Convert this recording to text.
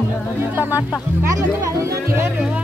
Santa Marta.